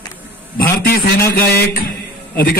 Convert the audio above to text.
भारतीय सेना का एक अधिकारी।